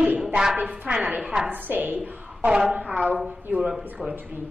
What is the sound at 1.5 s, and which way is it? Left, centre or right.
A woman's voice, right.